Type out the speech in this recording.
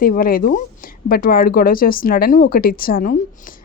ఇవ్వలేదు, బట్ వాడు గొడవ చేస్తున్నాడని ఒకటి ఇచ్చాను.